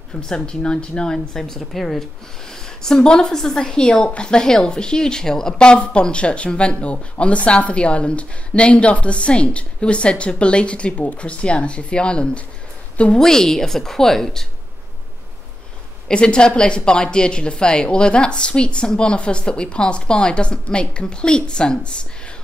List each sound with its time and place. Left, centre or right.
0.1 s a woman's voice: centre
13.2 s speech: centre
16.1 s a woman's voice: centre